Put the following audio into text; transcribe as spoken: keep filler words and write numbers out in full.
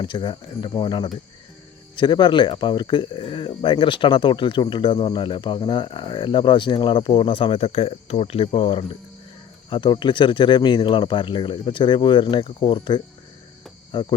കാണിച്ചത് എന്റെ മോനാണത്. ചെറിയ പരല്. അപ്പോൾ അവർക്ക് ഭയങ്കര ഇഷ്ടമാണ് ആ തോട്ടിൽ ചൂണ്ടിടുക എന്ന് പറഞ്ഞാൽ. അപ്പോൾ അങ്ങനെ എല്ലാ പ്രാവശ്യവും ഞങ്ങളവിടെ പോകുന്ന സമയത്തൊക്കെ തോട്ടിൽ പോകാറുണ്ട്. ആ തോട്ടിൽ ചെറിയ ചെറിയ മീനുകളാണ്, പരലുകൾ. ഇപ്പോൾ ചെറിയ പൂരനെയൊക്കെ കോർത്ത്.